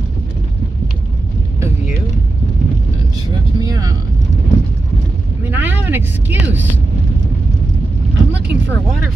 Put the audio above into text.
A view? It tripped me out. I mean, I have an excuse. I'm looking for a waterfall.